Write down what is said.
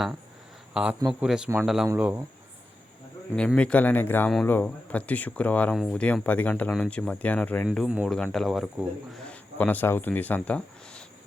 Atmakur yes మండలంలో నెమ్మికల్ అనే గ్రామంలో ప్రతి శుక్రవారం ఉదయం 10 గంటల నుంచి మధ్యాహ్నం 2-3 గంటల వరకు కొనసాగుతుంది సంత.